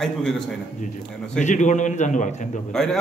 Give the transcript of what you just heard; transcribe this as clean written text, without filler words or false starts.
आइपुगेको छैन। हेर्नुहोस् है। भिजिट गर्नु पनि जानुभएको थियो नि तपाईँले? होइन।